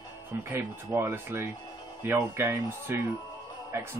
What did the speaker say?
From cable to wirelessly, the old games to X.